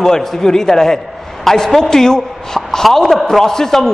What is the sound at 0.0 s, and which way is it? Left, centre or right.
A man's voice, centre.